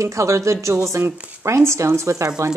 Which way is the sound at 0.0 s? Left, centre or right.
Right.